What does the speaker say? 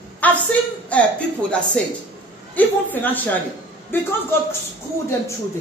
I've seen people that said, even financially, because God schooled them through the